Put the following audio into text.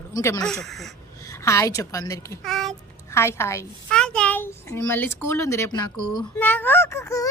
ఇంకేమన్నా చెప్పు. హాయ్ చెప్పు అందరికి. Hi hi. మళ్ళీ స్కూల్ ఉంది రేపు నాకు.